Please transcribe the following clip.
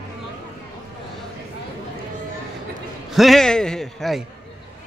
Hey.